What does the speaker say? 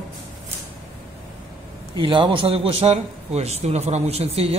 Y la vamos a deshuesar pues de una forma muy sencilla.